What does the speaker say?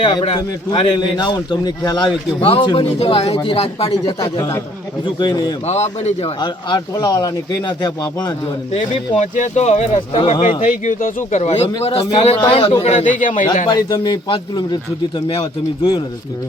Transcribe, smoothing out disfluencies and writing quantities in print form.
આપણા તમે two wheeler લઈને આવો ને તમને ખ્યાલ આવે કે હું છે બાવો બની જવાય અહીંથી રાજપારડી જતા જતા. બીજું કઈ નહીં એમ. બાવા બની જવાય. આ ટોલાવાળાને કઈ ના થયા પણ આપણા જ જવાની. તે બી પહોંચે તો હવે રસ્તામાં કઈ થઈ ગયું તો શું કરવાનું? તમે કાલે ત્રણ ટુકડા થઈ ગયા મહિલાના. રાજપારડી તમે 5 કિલોમીટર સુધી તમે આવ્યા, તમે જોયો ને રસ્તો.